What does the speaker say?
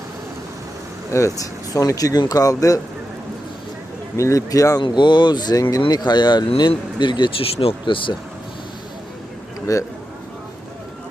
Evet, son 2 gün kaldı. Milli Piyango zenginlik hayalinin bir geçiş noktası. Ve